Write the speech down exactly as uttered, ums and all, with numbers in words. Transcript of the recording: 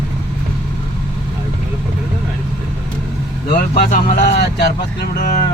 जवळपास आम्हाला चार पाच किलोमीटर.